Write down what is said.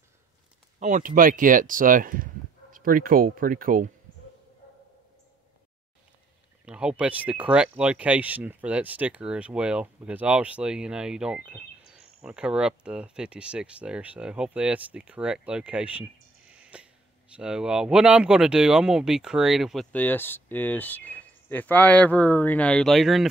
I want to make it, so it's pretty cool, pretty cool. I hope that's the correct location for that sticker as well, because obviously, you know, you don't want to cover up the 56 there, so hopefully that's the correct location. So what I'm going to do, I'm going to be creative with this, is if I ever, you know, later in the